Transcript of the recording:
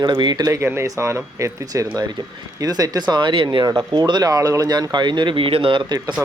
നിങ്ങളുടെ വീട്ടിലേക്ക് തന്നെ ഈ സാധനം എത്തിച്ചേരുന്നതായിരിക്കും. ഇത് സെറ്റ് സാരി തന്നെയാണ് കേട്ടോ. കൂടുതൽ ആളുകൾ ഞാൻ കഴിഞ്ഞൊരു വീഡിയോ നേരത്തെ ഇട്ട.